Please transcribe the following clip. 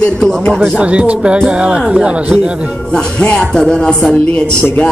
Vamos ver se a gente pega ela aqui, ela já deve. Na reta da nossa linha de chegada.